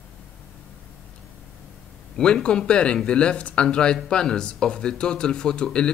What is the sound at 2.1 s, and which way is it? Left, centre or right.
Speech, centre.